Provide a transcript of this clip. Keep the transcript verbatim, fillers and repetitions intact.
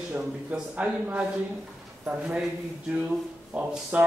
Because I imagine that maybe you observe.